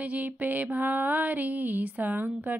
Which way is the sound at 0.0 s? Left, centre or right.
Right.